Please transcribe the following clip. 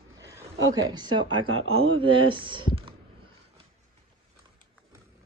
Okay, so I got all of this.